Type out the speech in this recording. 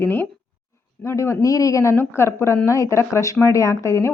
ನೋಡಿ, ನೀರಿಗೆ ನಾನು ಕರ್ಪೂರನ ಈ ಥರ ಕ್ರಷ್ ಮಾಡಿ ಹಾಕ್ತಾಯಿದ್ದೀನಿ.